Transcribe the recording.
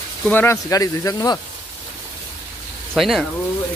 कुमार मास गाडी धोइसक्नु भयो छैन?